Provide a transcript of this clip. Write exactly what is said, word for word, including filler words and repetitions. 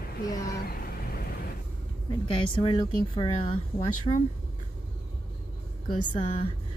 Yeah. Right guys, so we're looking for a washroom because uh,